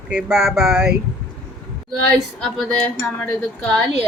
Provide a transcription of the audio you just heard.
Okay, bye bye guys. അപ്പോൾ ദേ നമ്മുടെ ഇത് കാലിയായി.